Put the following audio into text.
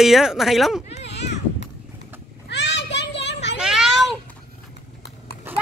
Á, nó hay lắm.